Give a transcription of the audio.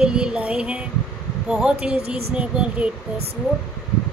लिए लाए हैं बहुत ही रीज़नेबल रेट पर सूट।